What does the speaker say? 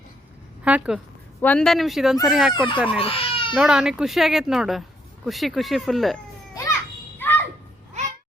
ಹಾಕು, ಒಂದೇ ನಿಮಿಷ, ಇದೊಂದ್ಸರಿ ಹಾಕಿ ಕೊಡ್ತಾನೆ ಇದು. ನೋಡು, ಅವನಿಗೆ ಖುಷಿ ಆಗೈತೆ ನೋಡು, ಖುಷಿ ಖುಷಿ ಫುಲ್.